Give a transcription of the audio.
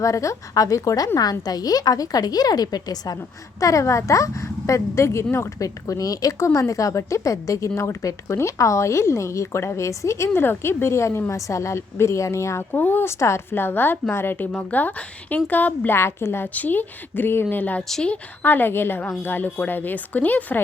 వరకు అవి కూడా నానతాయి. అవి కడిగి రెడీ పెట్టేశాను. తర్వాత పెద్ద గిన్నె ఒకటి పెట్టుకుని, ఎక్కువ మంది కాబట్టి పెద్ద గిన్నె ఒకటి పెట్టుకుని ఆయిల్, నెయ్యి కూడా వేసి ఇందులోకి బిర్యానీ మసాలా, బిర్యానీ ఆకు, స్టార్ ఫ్లవర్, మరాఠీ మొగ్గ, ఇంకా బ్లాక్ ఇలాచి, గ్రీన్ ఇలాచి, అలాగే లవంగాలు కూడా వేసుకుని ఫ్రై.